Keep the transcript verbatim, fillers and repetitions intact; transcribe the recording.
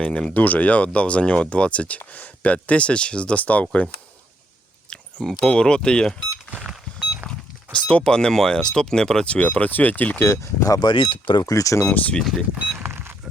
Ним дуже. Я віддав за нього двадцять п'ять тисяч з доставкою. Повороти є. Стопа немає, стоп не працює. Працює тільки габарит при включеному світлі.